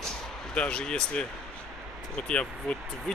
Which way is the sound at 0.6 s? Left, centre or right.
Centre.